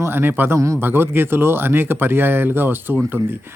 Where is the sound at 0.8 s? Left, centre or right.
Right.